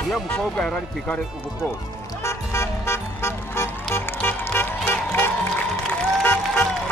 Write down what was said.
Uriya mukobwa yari ari ku igare ubu bwose.